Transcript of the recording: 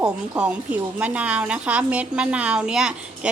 ผมของผิวมะนาวนะคะ เม็ดมะนาวเนี่ยจะ